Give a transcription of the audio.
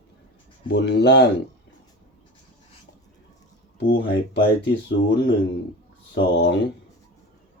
บนล่าง ปูให้ไปที่ 012